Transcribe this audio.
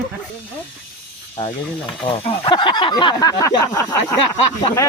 Ah, ganyan lang. Oh.